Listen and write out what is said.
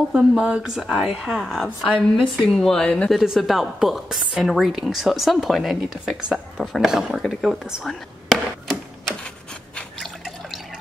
The mugs I have. I'm missing one that is about books and reading, so at some point I need to fix that, but for now we're gonna go with this one.